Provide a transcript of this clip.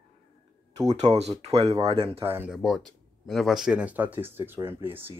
2012 or them time there, but I never see any statistics where him play C.